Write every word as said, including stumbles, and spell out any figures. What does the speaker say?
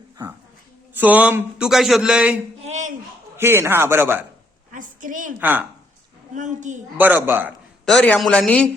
हा, सोहम, तू काय शोधलंय? हेन. हेन, हा, बरोबर. Ice cream. हा. मंकी. बरोबर. तर ह्या मुलांनी.